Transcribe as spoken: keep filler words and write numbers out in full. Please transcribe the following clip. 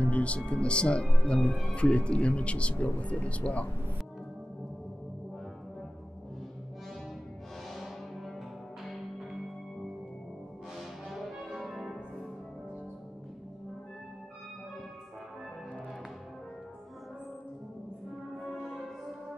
The music and the scent, then we create the images to go with it as well.